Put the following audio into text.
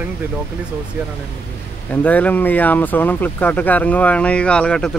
Locally source ചെയ്യാനാണ് ഞങ്ങൾ ഉദ്ദേശിക്കുന്നത്. എന്തായാലും ഈ ആമസോണും ഫ്ലിപ്കാർട്ടൊക്കെ ഇറങ്ങുവാണ് ഈ കാലഘട്ടത്തിൽ.